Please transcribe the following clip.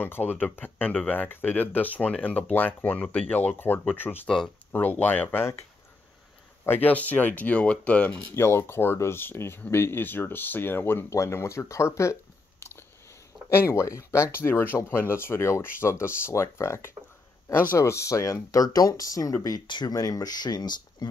Called the Dependovac. They did this one and the black one with the yellow cord, which was the Reliavac. I guess the idea with the yellow cord was it'd be easier to see and it wouldn't blend in with your carpet. Anyway, back to the original point of this video, which is of the Select Vac. As I was saying, there don't seem to be too many machines.